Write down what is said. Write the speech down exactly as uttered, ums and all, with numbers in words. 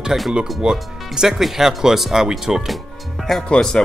Take a look at what, exactly how close are we talking? How close are